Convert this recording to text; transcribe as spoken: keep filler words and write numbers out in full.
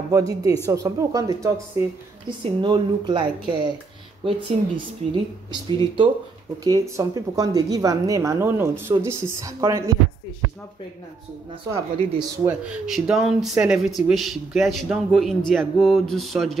Body dey. So some people come dey talk say this thing no look like uh, wetin be spirit spirito. Okay, some people come dey give am name, I no know. So this is currently her state. She's not pregnant, so na so her body dey swell. She don sell everything wey she get. She don go India go do surgery.